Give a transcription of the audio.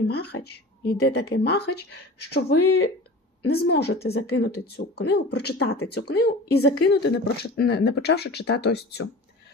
Махач, йде такий махач, що ви не зможете закинути цю книгу, прочитати цю книгу і закинути, не почавши читати ось цю.